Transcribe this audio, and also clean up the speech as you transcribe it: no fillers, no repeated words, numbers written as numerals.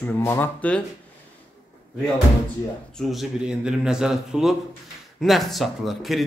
Min manatdır. Real alıcıya cüzi bir endirim nəzərdə tutulub. Nəqd satılır.